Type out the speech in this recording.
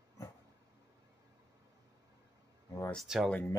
I was telling